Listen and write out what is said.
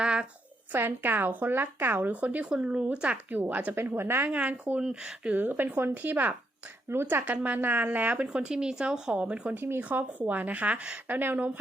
แฟนเก่าคนรักเก่าหรือคนที่คุณรู้จักอยู่ อาจจะเป็นหัวหน้างานคุณ หรือเป็นคนที่แบบรู้จักกันมานานแล้ว เป็นคนที่มีเจ้าของเป็นคนที่มีครอบครัวนะคะ แล้วแนวโน้ม